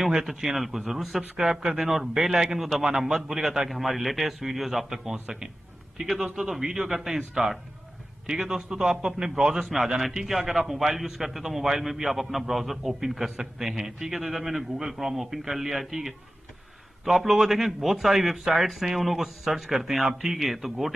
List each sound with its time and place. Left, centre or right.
0.1 s a man's voice: centre
1.4 s speech: centre
1.9 s a man's voice: centre
6.0 s a man's voice: centre